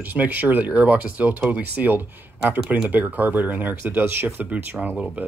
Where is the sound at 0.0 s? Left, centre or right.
Right.